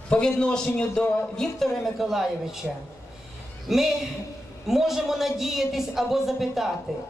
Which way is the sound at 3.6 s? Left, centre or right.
Centre.